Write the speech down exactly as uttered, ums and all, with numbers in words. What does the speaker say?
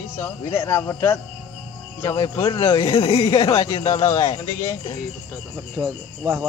Iso. Kuwi nek ra pedhot iso mebur lho ya iki Mas Cintono kae. Ngendi iki? Pedhot. Wah.